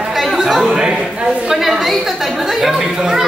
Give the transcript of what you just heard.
¿Te ayudo? Con el dedito te ayudo yo.